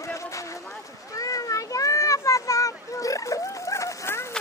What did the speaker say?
Mama, jangan.